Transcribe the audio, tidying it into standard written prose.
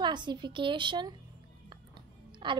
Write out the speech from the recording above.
Classification. At